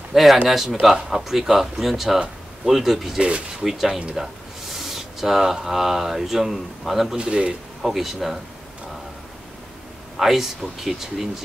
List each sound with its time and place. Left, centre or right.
0.1 s a man's voice: centre
3.2 s speech: right
3.6 s a man's voice: centre
7.2 s speech: right
7.8 s speech: centre
10.1 s speech: centre